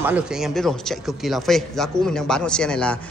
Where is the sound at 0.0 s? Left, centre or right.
Centre.